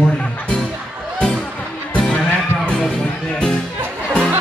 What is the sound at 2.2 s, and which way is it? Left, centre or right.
Music, centre.